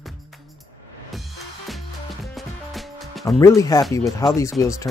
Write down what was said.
I'm really happy with how these wheels turned